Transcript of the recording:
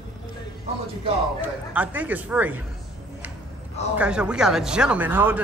How much you call, baby? I think it's free. Okay, so we got a gentleman holding.